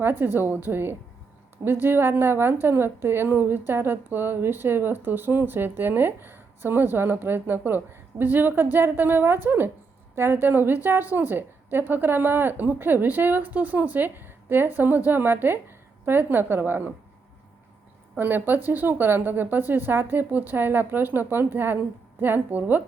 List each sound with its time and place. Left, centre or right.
0.0 s a woman's voice: right
18.2 s a woman's voice: right